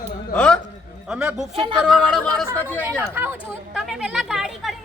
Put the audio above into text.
હ, અમે ગુપસુપ કરવા વાળા માણસ નથી અહીંયા. લખાવું છું, તમે પહેલા ગાડી કરીને.